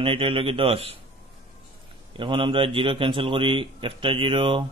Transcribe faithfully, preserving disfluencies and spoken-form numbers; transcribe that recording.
এটা হলো কি দশ। এখন আমরা জিরো ক্যান্সেল করি, একটা জিরো।